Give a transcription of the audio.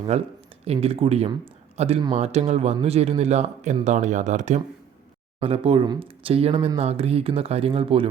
എങ്കിൽ കൂടിയും അതിൽ മാറ്റങ്ങൾ വന്നു ചേരുന്നില്ല എന്നതാണ് യാഥാർത്ഥ്യം. പലപ്പോഴും ചെയ്യണമെന്നാഗ്രഹിക്കുന്ന കാര്യങ്ങൾ പോലും.